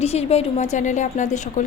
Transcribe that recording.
Dishes by Ruma চ্যানেলে আপনাদের সকল।